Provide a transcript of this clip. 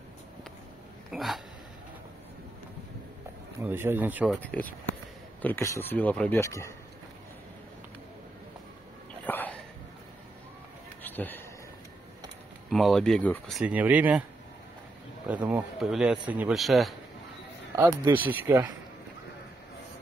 Вот еще один чувак только что с велопробежки. Что мало бегаю в последнее время, поэтому появляется небольшая отдышечка.